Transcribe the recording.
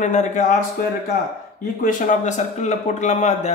என்ன இருக்குது? R square இருக்கா? Equation of the சர்க்கிளில் போட்டுடலாமா?